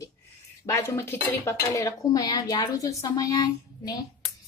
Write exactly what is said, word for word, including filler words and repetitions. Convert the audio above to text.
बाजू में खिचड़ी पकाले रखूं मैं यार, यारू जो समय आए ने।